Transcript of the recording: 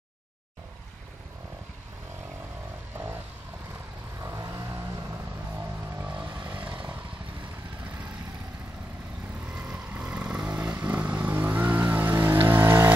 (no speech)